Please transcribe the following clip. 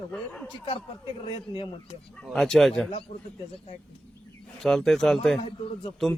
वैरण चिकार प्रत्येक रयत नियम होते. अच्छा अच्छा. पुरतं त्याचं काय? चालतंय चालतंय. नाही तेवढं जप.